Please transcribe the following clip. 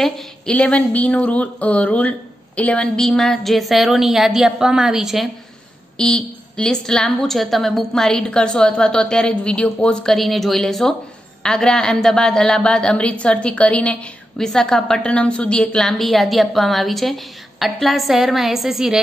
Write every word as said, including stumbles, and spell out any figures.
Eleven બીનું rule rule eleven બીમાં જે શહેરોની યાદી આપવામાં આવી છે એ લિસ્ટ લાંબુ છે, તમે બુકમાં રીડ કરશો અથવા તો અત્યારે જ વિડીયો પોઝ કરીને જોઈ લેશો. આગ્રા, અમદાવાદ, અલાહાબાદ, અમૃતસરથી કરીને વિશાખાપટ્ટનમ સુધી એક લાંબી યાદી આપવામાં આવી છે. આટલા શહેરમાં એસએસસી.